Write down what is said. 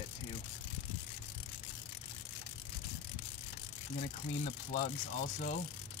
Too. I'm gonna clean the plugs also.